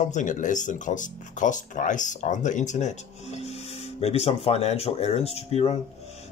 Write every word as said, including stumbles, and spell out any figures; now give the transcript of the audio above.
Something at less than cost, cost price on the internet. Maybe some financial errands to be run.